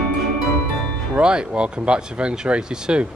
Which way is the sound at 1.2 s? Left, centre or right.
Centre.